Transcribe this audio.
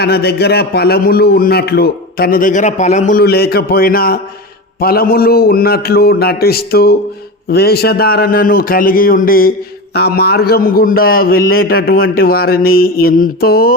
తన దగ్గర ఫలములు ఉన్నట్లు, తన దగ్గర ఫలములు లేకపోయినా ఫలములు ఉన్నట్లు నటిస్తూ వేషధారణను కలిగి ఉండి ఆ మార్గం గుండా వెళ్ళేటటువంటి వారిని ఎంతో